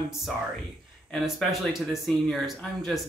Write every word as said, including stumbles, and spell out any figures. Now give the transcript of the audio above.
I'm sorry. And especially to the seniors, I'm just